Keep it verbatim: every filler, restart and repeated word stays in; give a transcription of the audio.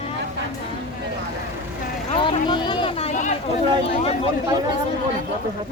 ตอนนี้ ทนาย ลุงพลไปแล้วครับทุกคนเราไปหา